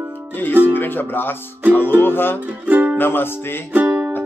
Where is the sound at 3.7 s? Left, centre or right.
Right.